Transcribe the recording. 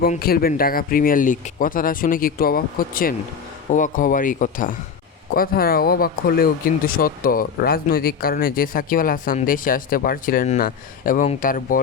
এবং খেলবেন Dhaka premier league. কথাটা শুনে কি একটু অবাক হচ্ছেন? অবাক হবারই কথা। কথাটা অবাক হলেও কিন্তু সত্য। রাজনৈতিক কারণে যে সাকিব আল হাসান দেশে আসতে পারছিলেন না এবং তার বল।